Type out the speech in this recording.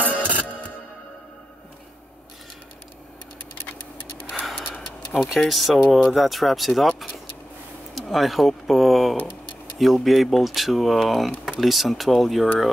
Okay, so that wraps it up. I hope you'll be able to listen to all your